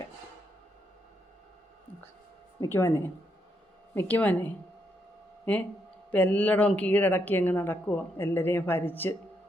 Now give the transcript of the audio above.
മിക്കുമോനെ, മിക്കുമോനെ, ഇപ്പം എല്ലായിടവും കീഴടക്കി അങ്ങ് നടക്കുമോ, എല്ലാവരെയും ഭരിച്ച്.